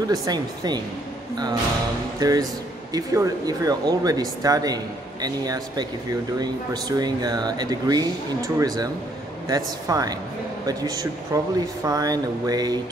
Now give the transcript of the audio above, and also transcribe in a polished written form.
Do the same thing. There is, if you're already studying any aspect, if you're pursuing a degree in tourism, that's fine. But you should probably find a way.